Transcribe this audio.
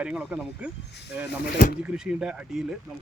കാര്യങ്ങളൊക്കെ നമുക്ക് നമ്മുടെ ഇഞ്ചി കൃഷിയുടെ അടിയിൽ നമുക്ക്.